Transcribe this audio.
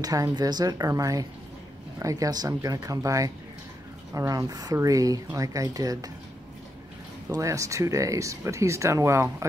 Time visit, or my, I guess I'm going to come by around 3 like I did the last 2 days, but he's done well.